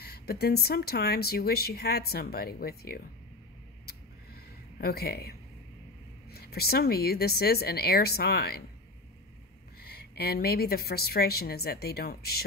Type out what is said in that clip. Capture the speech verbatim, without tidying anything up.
But then sometimes you wish you had somebody with you. Okay. For some of you, this is an air sign. And maybe the frustration is that they don't show.